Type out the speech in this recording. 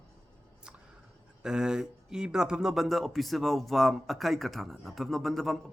I na pewno będę opisywał Wam Akai Katanę. Na pewno będę Wam